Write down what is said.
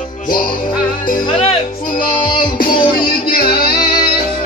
Buloq bo'yiga.